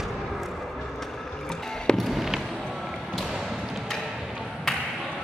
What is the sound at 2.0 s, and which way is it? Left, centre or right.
Fireworks, centre.